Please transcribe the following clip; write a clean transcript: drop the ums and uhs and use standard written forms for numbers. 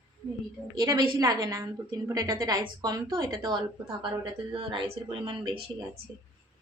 এটা বেশি লাগে না, 2-3 ফোঁটা। এটাতে রাইস কম তো, এটাতে অল্প থাকার, ওটাতে তো রাইসের পরিমাণ বেশি গেছে।